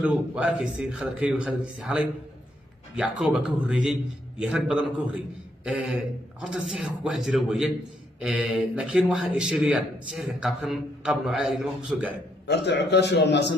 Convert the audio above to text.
Dhawow, waa arkaysay Khadarkeeyo hadalkiisii xalay, Yacooba ka horreeyey iyo rag badan oo ka horreeyey. Horta sixirku wax jira weeye, laakiin waxa ay sheegayaan sixirka qaabkan, qaab noocee ay nimanka kusoo gaareen? Horta Cukaasha, waa mahadsan.